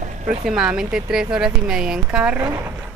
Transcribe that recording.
Aproximadamente 3 horas y media en carro.